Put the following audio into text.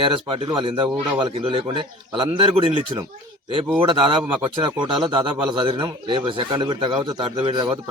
TRS పార్టీలు వాళ్ళు ఇందా కూడా వాళ్ళకి ఇల్లు లేకుండే వాళ్ళందరికీ కూడా ఇల్లు ఇచ్చినాం. రేపు కూడా దాదాపు మాకు వచ్చిన కోటాలో దాదాపు వాళ్ళు చదివినాం. రేపు సెకండ్ విడత కావచ్చు, థర్డ్ విడత కావచ్చు.